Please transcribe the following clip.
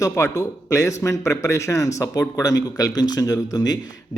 పాటు placement preparation and support కూడా మీకు కల్పించడం జరుగుతుంది.